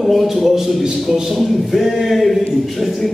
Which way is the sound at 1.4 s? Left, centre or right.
Centre.